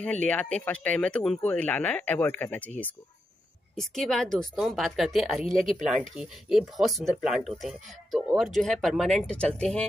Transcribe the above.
हैं, ले आते हैं फर्स्ट टाइम में, तो उनको लाना अवॉइड करना चाहिए इसको। इसके बाद दोस्तों बात करते हैं अरेलिया की प्लांट की। ये बहुत सुंदर प्लांट होते हैं तो और जो है परमानेंट चलते हैं।